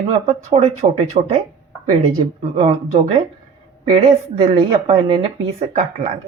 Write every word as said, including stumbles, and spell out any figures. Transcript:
ایہنوں آپاں تھوڑے چھوٹے چھوٹے پیڑے جیہے جوگے پیڑے دے لئی آپاں اینے اینے پیس کٹ لاں گے۔